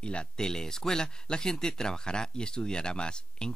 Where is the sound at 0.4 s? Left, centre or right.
Centre.